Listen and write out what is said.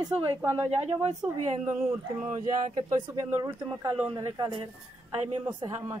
Sube, y cuando ya yo voy subiendo en último, ya que estoy subiendo el último escalón de la escalera, ahí mismo se jama.